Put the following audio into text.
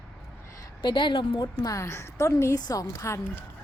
ไปได้ละมุดมา ต้นนี้2,000